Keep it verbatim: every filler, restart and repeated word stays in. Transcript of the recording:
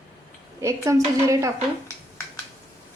एक चमचा जिरे टाकू.